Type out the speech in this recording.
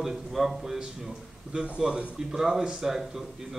Вам поясню. Туди входить і правий сектор, і